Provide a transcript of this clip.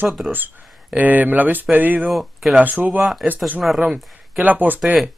Vosotros. Me lo habéis pedido que la suba. Esta es una ROM que la posteé.